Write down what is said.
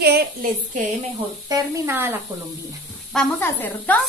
Que les quede mejor terminada la colombina. Vamos a hacer dos.